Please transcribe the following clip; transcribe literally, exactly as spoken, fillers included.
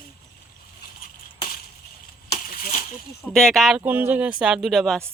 দেখ আর কোন জায়গায় আছে, আর দুটা বাস।